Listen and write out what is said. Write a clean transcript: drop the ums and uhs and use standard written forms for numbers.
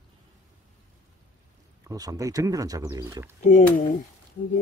상당히 정밀한 작업이에요, 그죠? 예. 이게.